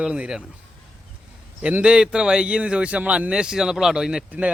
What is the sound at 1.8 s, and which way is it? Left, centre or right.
A man's voice, centre.